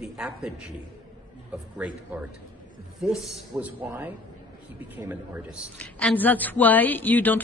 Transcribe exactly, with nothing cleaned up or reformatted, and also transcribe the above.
The apogee of great art. This was why he became an artist. And that's why you don't.